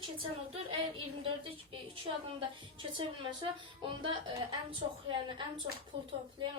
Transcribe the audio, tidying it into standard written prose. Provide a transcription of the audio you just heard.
Keçən odur. Əgər 24-ü 2 adamda keçə bilməsə, onda ən çox, yəni ən çox pul toplayan.